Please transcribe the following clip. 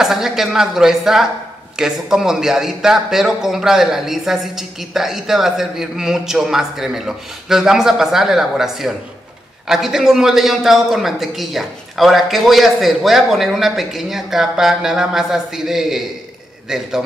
Lasaña que es más gruesa, que es como ondeadita, pero compra de la lisa así chiquita y te va a servir mucho más, créemelo. Entonces vamos a pasar a la elaboración. Aquí tengo un molde ya untado con mantequilla. Ahora, ¿qué voy a hacer? Voy a poner una pequeña capa nada más así del tomate.